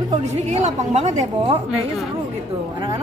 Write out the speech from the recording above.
Kalau di sini kayaknya lapang banget ya, Bo. Kayaknya seru gitu. Anak-anak.